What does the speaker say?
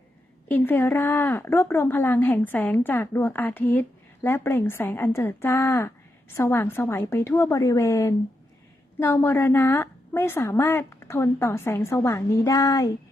อินเฟรารวบรวมพลังแห่งแสงจากดวงอาทิตย์ และเปล่งแสงอันเจิดจ้า สว่างไสวไปทั่วบริเวณ เงามรณะไม่สามารถทนต่อแสงสว่างนี้ได้